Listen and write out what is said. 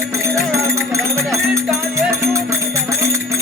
కాళేశుని.